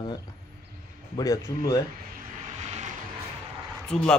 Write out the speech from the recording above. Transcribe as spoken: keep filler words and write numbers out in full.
बढ़िया चूल्हो है, चूल्हा।